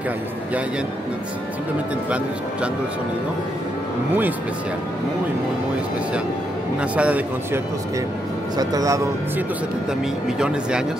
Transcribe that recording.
Ya simplemente entrando y escuchando el sonido, muy especial, muy, muy, muy especial. Una sala de conciertos que se ha tardado 170 millones de años.